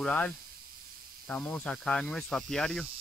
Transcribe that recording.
Rural. Estamos acá en nuestro apiario.